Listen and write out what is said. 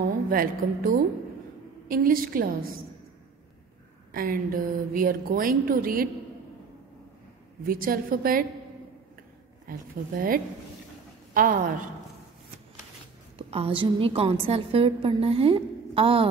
Welcome to English class and we are going to read which alphabet? Alphabet R. तो आज हमने कौन सा अल्फ़ाबेट पढ़ना है?